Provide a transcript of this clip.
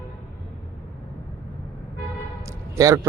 Aircraft.